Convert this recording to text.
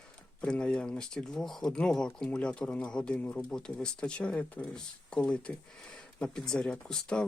При наявності двох. Одного акумулятора на годину роботи вистачає, тобто коли ти на підзарядку ставиш.